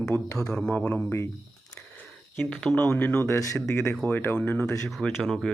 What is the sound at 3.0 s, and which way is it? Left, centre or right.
Speech, left.